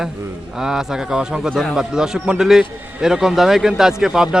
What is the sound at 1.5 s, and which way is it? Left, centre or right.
Speech, centre.